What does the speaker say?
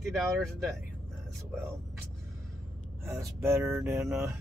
$50 a day. I said, well, that's better than